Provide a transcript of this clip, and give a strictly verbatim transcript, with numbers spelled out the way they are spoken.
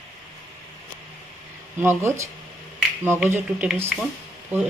মগজ, মগজও two table spoon.